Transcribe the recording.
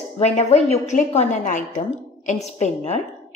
Whenever you click on an item in spinner,